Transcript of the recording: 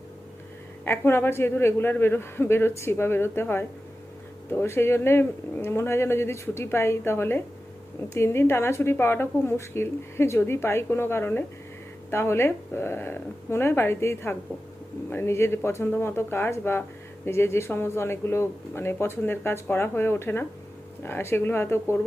এখন আবার যেহেতু রেগুলার বেরোচ্ছি বা বেরোতে হয়, তো সেই জন্যে মনে হয় যেন যদি ছুটি পাই তাহলে 3 দিন টানা ছুটি পাওয়াটা খুব মুশকিল, যদি পাই কোনো কারণে তাহলে মনে হয় বাড়িতেই থাকবো, মানে নিজের পছন্দ মতো কাজ বা নিজের যে সমস্ত অনেকগুলো মানে পছন্দের কাজ করা হয়ে ওঠে না, সেগুলো হয়তো করবো।